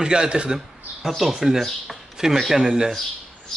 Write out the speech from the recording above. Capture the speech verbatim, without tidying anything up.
مش قاعدة تخدم. حطوه في في مكان.